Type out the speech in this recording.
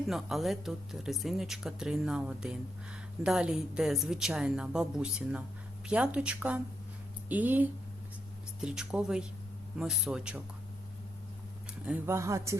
Але тут резиночка 3 на 1. Далі йде звичайна бабусіна п'яточка і стрічковий мисочок. Вага цих